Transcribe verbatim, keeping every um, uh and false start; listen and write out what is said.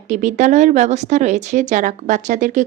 একটি বিদ্যালয়ের ব্যবস্থা রয়েছে, যারা বাচ্চাদেরকে।